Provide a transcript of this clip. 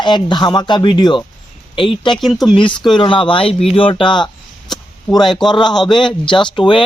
এক ধামাকা ভিডিও, এইটা কিন্তু মিস কইরো না ভাই, ভিডিওটা পুরাই করা হবে, জাস্ট ওয়েট।